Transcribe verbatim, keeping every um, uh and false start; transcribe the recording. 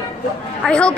I hope.